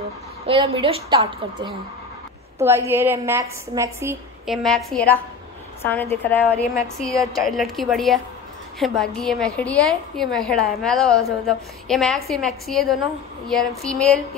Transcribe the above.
तो ये हम वीडियो स्टार्ट करते हैं। तो भाई ये रहे मैक्स, मैक्सी, ये मैक्स ये रहा सामने दिख रहा है, और ये मैक्सी लड़की बड़ी है, बाकी ये मैखड़ी है, ये मैखड़ा है। मैं तो सोचता हूँ ये मैक्स ये मैक्सी है दोनों, ये फीमेल।